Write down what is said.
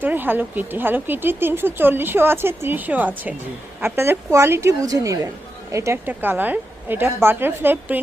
Hello Kitty, hello Kitty 340-ও আছে, 30-ও আছে। আপনাদের কোয়ালিটি বুঝে নেবেন। এটা একটা কালার, এটা বাটারফ্লাই প্রিন্ট।